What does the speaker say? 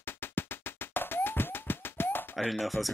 I didn't know if I was